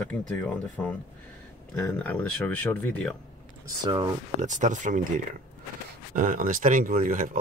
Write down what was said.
Talking to you on the phone, and I want to show you a short video. So let's start from interior. On the steering wheel you have